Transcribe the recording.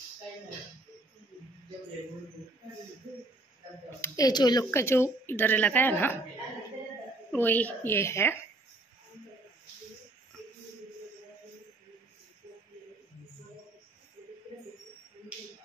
ये जो लोग का जो इधर लगाया ना, वही ये है।